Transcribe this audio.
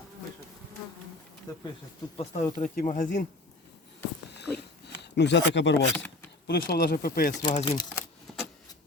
Пише. Це пише. Тут поставив третій магазин. Ну, взяток оборвався. Пройшов навіть ППС магазин.